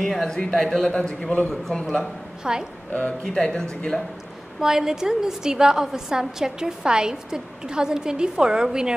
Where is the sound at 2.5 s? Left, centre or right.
Centre.